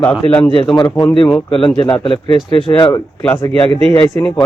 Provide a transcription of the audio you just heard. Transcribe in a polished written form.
ভাবছিলাম যে তোমার ফোন দিমু, কইলাম যে না তাহলে ফ্রেশ ট্রেশ হয়ে ক্লাসে গিয়ে আগে দেখে আইসিনি।